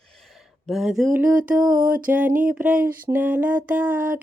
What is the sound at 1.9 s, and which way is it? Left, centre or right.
Speech, centre.